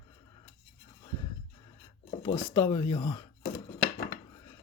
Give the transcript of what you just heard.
Поставив його.